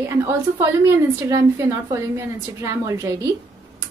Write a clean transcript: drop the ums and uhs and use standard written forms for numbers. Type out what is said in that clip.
And also follow me on Instagram if you're not following me on Instagram already.